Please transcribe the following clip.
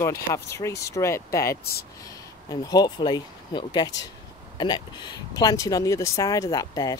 Going to have three straight beds, and hopefully it'll get and planting on the other side of that bed.